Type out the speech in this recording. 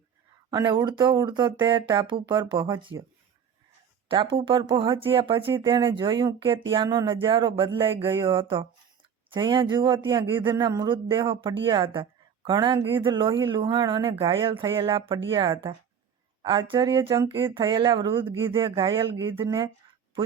અને ઉડતો ઉડતો તે ટાપુ પર પહોંચ્યો. ટાપુ પર પહોંચ્યા પછી તેણે જોયું કે ત્યાંનો નજારો બદલાઈ ગયો હતો. જ્યાં જુઓ ત્યાં ગીધના મૃતદેહો પડ્યા હતા. ઘણા ગીધ લોહીલુહાણ અને ઘાયલ થયેલા પડ્યા હતા. આશ્ચર્યચકિત થયેલા વૃદ્ધ ગીધે ઘાયલ ગીધને.